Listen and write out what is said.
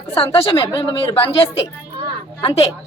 సంతోషమే మీరు బంద్ చేస్తే అంతే.